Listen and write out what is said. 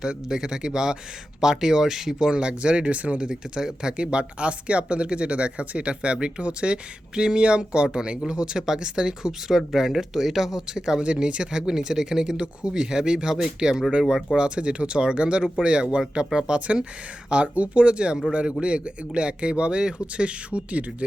দেখে থাকি বা party war শিপন লাক্সারি ড্রেসের মধ্যে দেখতে থাকি। বাট আজকে আপনাদেরকে যেটা দেখাচ্ছি, এটা ফ্যাব্রিকটা হচ্ছে প্রিমিয়াম কটন। এগুলো হচ্ছে পাকিস্তানি খুবসুরত ব্র্যান্ডের। তো এটা হচ্ছে কামিজের নিচে থাকবে। নিচের এখানে কিন্তু খুবই হেভিভাবে একটি এমব্রয়ডারি ওয়ার্ক করা আছে, যেটা হচ্ছে অর্গানজার উপরে ওয়ার্কটা আপনারা পাচ্ছেন। আর উপরে যে এমব্রয়ডারিগুলি, এগুলো একইভাবে হচ্ছে সুতির যে।